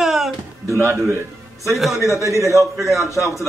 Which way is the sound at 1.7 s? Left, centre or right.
Centre.